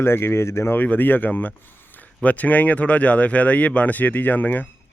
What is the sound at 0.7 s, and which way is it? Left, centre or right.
Speech, left.